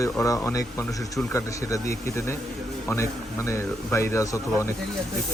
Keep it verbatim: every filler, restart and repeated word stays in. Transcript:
ওরা অনেক মানুষের চুল কাটে, সেটা দিয়ে কেটে নেয়। অনেক মানে ভাইরাস অথবা অনেক।